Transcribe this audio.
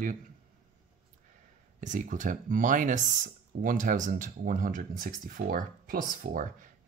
Is equal to minus 1,164 plus 4.